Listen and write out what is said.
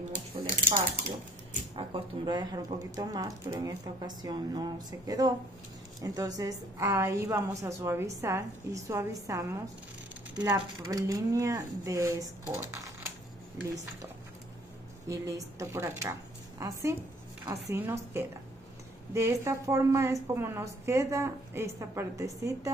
Mucho el espacio, acostumbro a dejar un poquito más, pero en esta ocasión no se quedó. Entonces ahí vamos a suavizar y suavizamos la línea de escote. Listo. Y listo por acá. Así nos queda. De esta forma es como nos queda esta partecita.